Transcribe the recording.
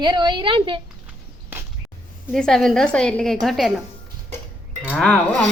ઘેર હોય ઈ રાંધે. દિશાબેન રસોઈ એટલે કઈ ઘટે ન. હા હો.